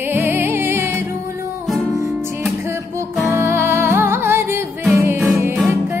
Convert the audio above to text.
रो लो चीख पुकार वे।